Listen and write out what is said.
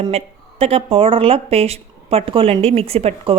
మెత్తగా పౌడర్లా పేస్ట్ పట్టుకోవాలండి, మిక్సీ పట్టుకోవాలి.